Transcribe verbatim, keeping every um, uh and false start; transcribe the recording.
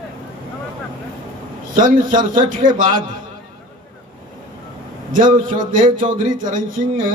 सन सड़सठ के बाद जब श्रद्धेय चौधरी चरण सिंह।